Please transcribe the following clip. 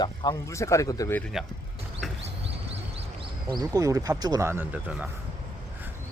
강 물 색깔이 근데 왜 이러냐? 물고기 우리 밥 주고 나왔는데, 누나.